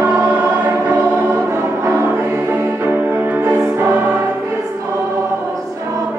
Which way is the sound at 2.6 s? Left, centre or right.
Right.